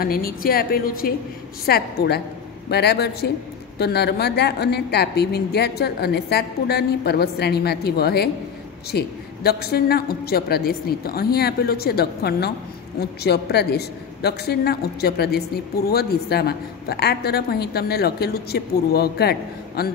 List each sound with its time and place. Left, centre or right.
0.0 s a woman's voice: left